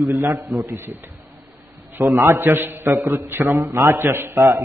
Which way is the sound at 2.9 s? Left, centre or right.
Right.